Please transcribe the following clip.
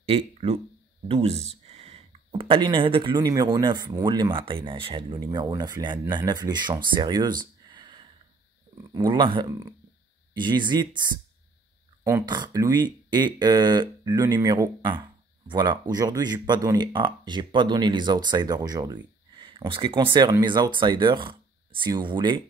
Et le 12. بقى لينا هذاك le numéro 9 هو اللي ما عطيناش. هاد le numéro 9 اللي عندنا هنا في les chances sérieuses, والله j'hésite entre lui et le numéro 1. Voilà, aujourd'hui j'ai pas donné A, j'ai pas donné les outsiders aujourd'hui. En ce qui concerne mes outsiders, si vous voulez.